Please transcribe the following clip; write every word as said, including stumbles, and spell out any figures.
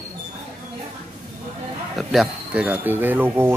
Rất đẹp, kể cả từ cái logo.